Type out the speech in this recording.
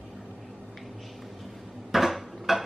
(no speech)